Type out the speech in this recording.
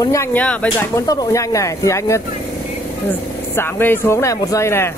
Muốn nhanh nhá, bây giờ anh muốn tốc độ nhanh này thì anh giảm gây xuống này một giây này.